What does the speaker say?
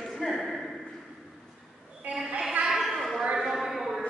Come here. And I had her worried while people were.